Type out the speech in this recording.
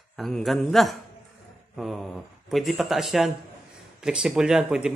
Ang ganda. Oh, pwede pataas yan. Flexible yan. Pwede.